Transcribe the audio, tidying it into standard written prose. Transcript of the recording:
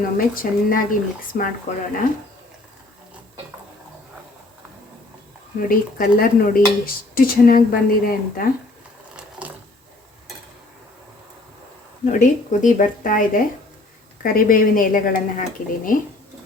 ಒಮ್ಮೆ ಚೆನ್ನಾಗಿ ಮಿಕ್ಸ್ ಮಾಡ್ಕೊಳ್ಳೋಣ. ನೋಡಿ, ಕಲರ್ ನೋಡಿ ಎಷ್ಟು ಚೆನ್ನಾಗಿ ಬಂದಿದೆ ಅಂತ. ನೋಡಿ, ಕುದಿ ಬರ್ತಾ ಇದೆ. ಕರಿಬೇವಿನ ಎಲೆಗಳನ್ನು ಹಾಕಿದ್ದೀನಿ.